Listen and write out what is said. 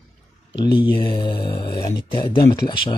اللي يعني دامت الأشغال.